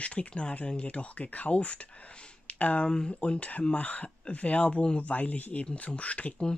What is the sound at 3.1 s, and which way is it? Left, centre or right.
Speech, left.